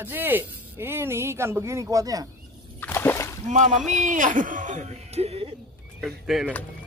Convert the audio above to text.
Ci, ini ikan begini kuatnya. Mamma mia. Gede loh.